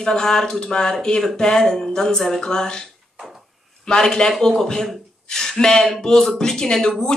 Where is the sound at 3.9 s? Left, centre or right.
Centre.